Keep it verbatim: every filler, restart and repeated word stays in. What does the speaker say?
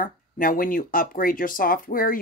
Now, when you upgrade your software,